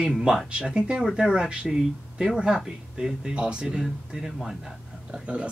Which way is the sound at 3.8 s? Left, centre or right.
Centre.